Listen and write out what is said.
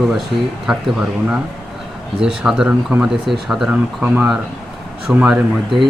প্রবাসী থাকতে পারবো না। যে সাধারণ ক্ষমা দিয়েছে, সাধারণ ক্ষমার সময়ের মধ্যেই।